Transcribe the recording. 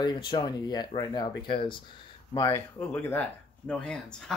Not even showing you yet right now because my, oh, look at that, no hands.